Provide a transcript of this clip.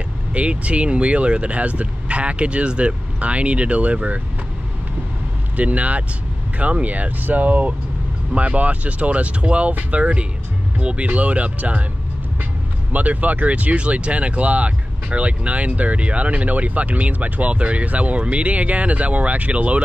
18-wheeler that has the packages that I need to deliver did not come yet. So my boss just told us 12:30 will be load up time. Motherfucker, it's usually 10 o'clock or like 9:30. I don't even know what he fucking means by 12:30. Is that when we're meeting again? Is that when we're actually gonna load